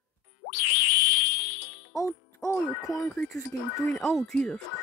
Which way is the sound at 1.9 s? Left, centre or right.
Centre.